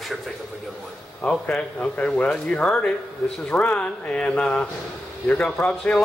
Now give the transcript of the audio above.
Should pick up a good one. Okay. Well, you heard it. This is Ryan, and you're going to probably see a lot.